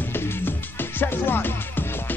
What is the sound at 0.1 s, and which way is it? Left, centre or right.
Music, left.